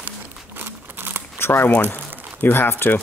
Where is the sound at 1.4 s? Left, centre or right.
Left.